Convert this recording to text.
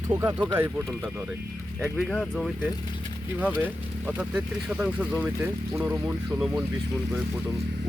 থোকা থোকা এই পটলটা ধরে। এক বিঘা জমিতে কিভাবে, অর্থাৎ 33% জমিতে 15 মণ, 16 মণ, 20 মণ করে পটল।